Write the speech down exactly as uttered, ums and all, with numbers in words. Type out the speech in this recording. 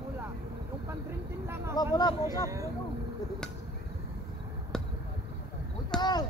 Yung pan-dream team lamang. Wala, wala, usap. Ito!